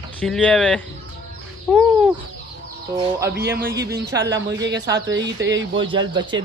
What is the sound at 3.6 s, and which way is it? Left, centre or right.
A man's voice, right.